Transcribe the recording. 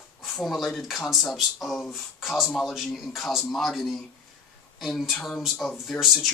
Formulated concepts of cosmology and cosmogony in terms of their